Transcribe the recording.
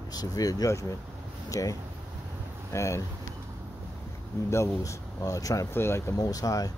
Severe judgment, okay? And you devils trying to play like the Most High.